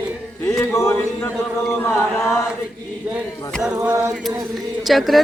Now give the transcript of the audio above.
श्री गोविंद प्रभु महाराज की जय. सर्वज्ञ श्री चक्र.